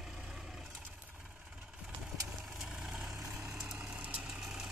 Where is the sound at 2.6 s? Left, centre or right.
Centre.